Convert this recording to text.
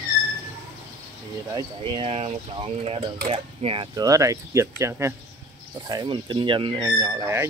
Thì để chạy một đoạn ra đường ra nhà cửa đây dịch cho ha, có thể mình kinh doanh nhỏ lẻ.